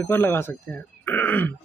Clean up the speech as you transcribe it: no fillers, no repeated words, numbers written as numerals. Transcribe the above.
Paper लगा सकते हैं।